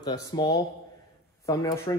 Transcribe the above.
The small thumbnail shrink.